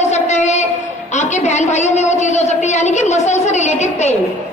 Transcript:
सकते हैं, आपके बहन भाइयों में वो चीज हो सकती है, यानी कि मसल से रिलेटेड पेन।